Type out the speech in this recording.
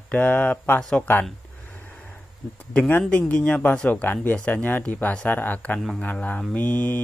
Pasokan. Dengan tingginya pasokan biasanya di pasar akan mengalami